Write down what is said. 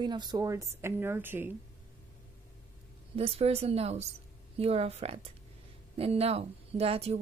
Queen of Swords energy. This person knows you are afraid. They know that you